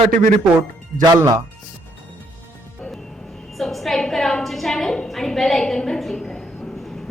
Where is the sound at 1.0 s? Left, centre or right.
Right.